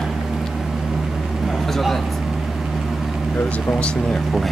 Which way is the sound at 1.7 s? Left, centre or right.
Centre.